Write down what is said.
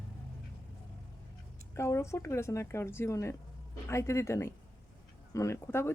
কারোর ফুট করেছে না, কারোর জীবনে আইতে দিতে নেই, মানে কথা।